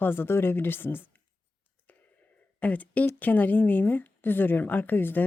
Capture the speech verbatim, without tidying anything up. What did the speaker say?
Fazla da örebilirsiniz. Evet, ilk kenar ilmeğimi düz örüyorum. Arka yüzde.